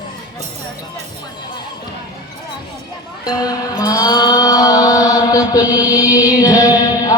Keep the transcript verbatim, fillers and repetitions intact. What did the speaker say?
માત કી જય.